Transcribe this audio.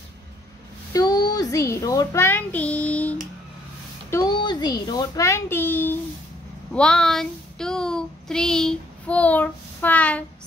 2 0 20, 2 0 20. 1 2 3 4 5.